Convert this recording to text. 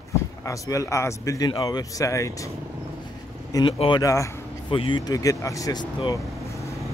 As well as building our website in order for you to get access to.